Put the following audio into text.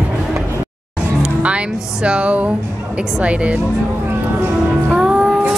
I'm so excited.